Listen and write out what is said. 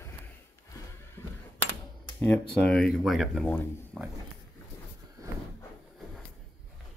Yep, so you can wake up in the morning, like.